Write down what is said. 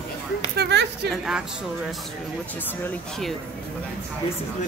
The restroom. An actual restroom, which is really cute.